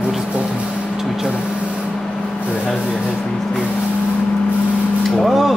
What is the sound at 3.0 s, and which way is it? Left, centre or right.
Speech, centre.